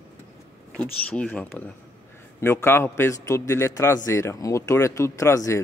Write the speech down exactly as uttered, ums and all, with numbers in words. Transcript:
Tudo sujo, rapaziada. Meu carro, o peso todo dele é traseira. O motor é tudo traseiro.